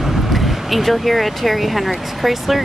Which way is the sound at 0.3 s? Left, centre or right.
Centre.